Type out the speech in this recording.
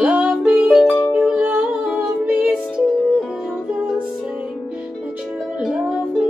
Love me, you love me still the same, that you love me.